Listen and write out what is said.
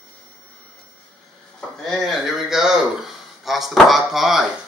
And here we go, pasta pot pie.